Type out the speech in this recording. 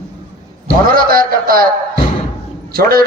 मनोरा तयार करतायत. छोटे.